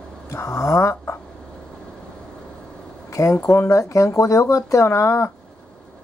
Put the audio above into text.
なあ。健康でよかったよな。